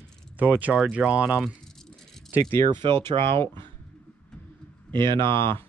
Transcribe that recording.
Throw a charger on them. Take the air filter out and